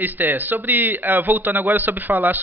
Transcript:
Esté, sobre, voltando agora sobre falar.